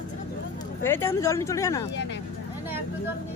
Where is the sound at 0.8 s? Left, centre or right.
Centre.